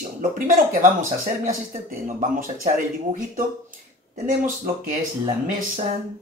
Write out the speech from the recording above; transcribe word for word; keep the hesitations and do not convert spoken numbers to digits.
Lo primero que vamos a hacer, mi asistente, nos vamos a echar el dibujito. Tenemos lo que es la mesa.